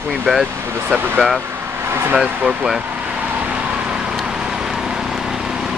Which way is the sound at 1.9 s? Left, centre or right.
Right.